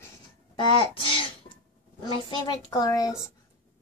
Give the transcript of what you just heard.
But my favorite color is